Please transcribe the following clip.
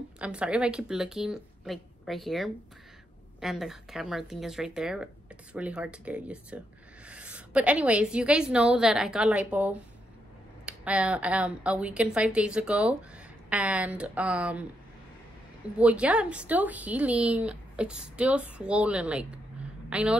I'm sorry if I keep looking like right here and the camera thing is right there. It's really hard to get used to. But anyways, you guys know that I got lipo a week and 5 days ago, and well, yeah, I'm still healing. It's still swollen. Like, I know.